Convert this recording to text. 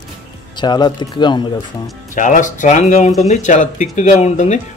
చాలా థిక్గా ఉంది కదా సార్. చాలా స్ట్రాంగ్గా ఉంటుంది, చాలా థిక్గా ఉంటుంది.